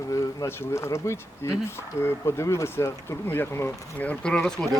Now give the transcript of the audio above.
Почали робити і подивилися, ну, як воно перерозходи.